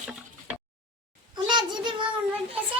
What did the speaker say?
અમે જીદી મામાનો બર્થડે છે.